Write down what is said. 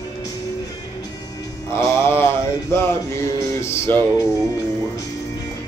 I love you so.